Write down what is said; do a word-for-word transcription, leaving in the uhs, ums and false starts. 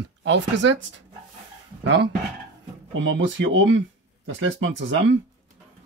Aufgesetzt. Ja. Und man muss hier oben, das lässt man zusammen.